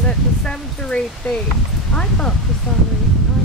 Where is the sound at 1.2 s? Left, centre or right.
Left.